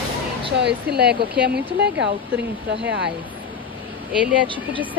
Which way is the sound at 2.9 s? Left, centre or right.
Right.